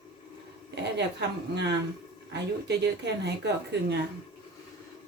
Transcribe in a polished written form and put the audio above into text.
แต่อยากทำงาม อายุจะเยอะแค่ไหนก็คืองาม